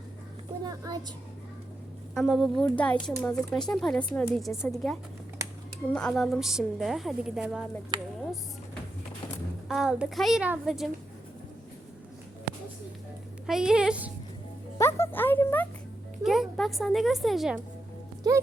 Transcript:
Bunu aç. Ama bu burada açılmaz. İlk baştan parasını ödeyeceğiz. Hadi gel. Bunu alalım şimdi. Hadi devam ediyoruz. Aldık. Hayır ablacığım. Hayır. Bak bak Aylin bak. Gel bak sana ne göstereceğim. Gel.